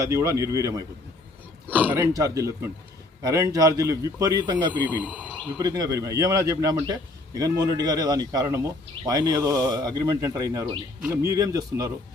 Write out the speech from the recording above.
అది కూడా నిర్వీర్యం అయిపోతుంది. కరెంట్ ఛార్జీలు ఎత్తుకోండి, కరెంట్ ఛార్జీలు విపరీతంగా పెరిగిపోయినాయి, విపరీతంగా పెరిగిపోయినాయి. ఏమైనా చెప్పినామంటే జగన్మోహన్ రెడ్డి గారే దానికి కారణము, ఆయన ఏదో అగ్రిమెంట్ ఎంటర్ అయినారు అని. ఇంకా మీరేం చేస్తున్నారు?